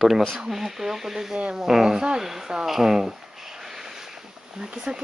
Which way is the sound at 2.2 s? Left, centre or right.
Centre.